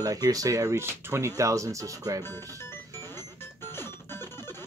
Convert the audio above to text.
Like here, say I reached 20,000 subscribers.